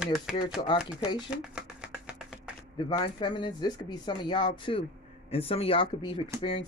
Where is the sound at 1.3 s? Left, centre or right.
Centre.